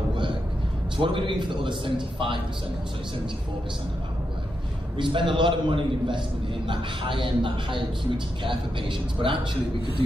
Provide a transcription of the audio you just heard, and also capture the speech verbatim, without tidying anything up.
Work. So what are we doing for the other seventy-five percent or so, seventy-four percent of our work? We spend a lot of money and investment in that high end, that high acuity care for patients, but actually we could do